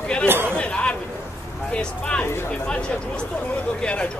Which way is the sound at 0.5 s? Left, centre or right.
Centre.